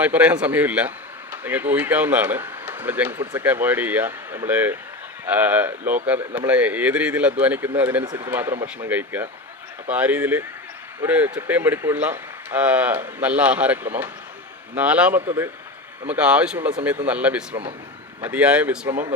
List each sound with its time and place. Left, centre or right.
0.0 s speech: centre
17.5 s speech: right
18.2 s speech: centre